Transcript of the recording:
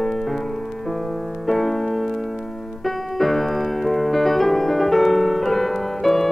(no speech)